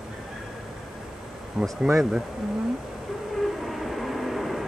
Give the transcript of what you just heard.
Она снимает, да? Угу.